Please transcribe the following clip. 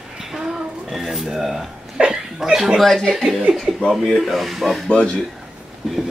Oh. And brought your budget. Yeah, brought me a budget. You